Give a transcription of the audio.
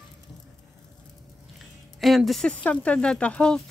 And this is something that the whole